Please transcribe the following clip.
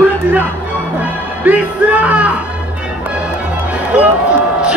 부릅니다. 미쓰라!